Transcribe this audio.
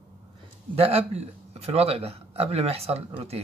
ده قبل، في الوضع ده قبل ما يحصل rotation.